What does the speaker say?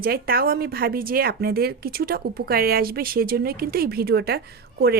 যায়, তাও আমি ভাবি যে আপনাদের কিছুটা উপকারে আসবে, সেজন্যই কিন্তু এই ভিডিওটা করে।